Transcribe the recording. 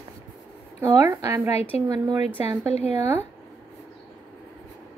Or I am writing one more example here.